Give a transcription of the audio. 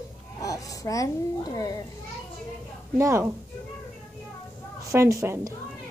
A friend or? No. Friend friend.